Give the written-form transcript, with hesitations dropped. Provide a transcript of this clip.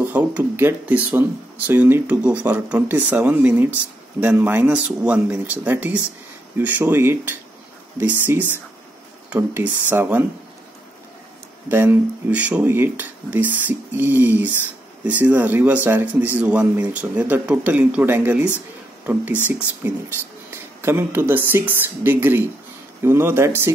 How to get this one? So you need to go for 27 minutes, then minus 1 minute. So that is, you show it, this is 27, then you show it, this is the reverse direction, this is 1 minute. So the total include angle is 26 minutes. Coming to the 6 degree, you know that 6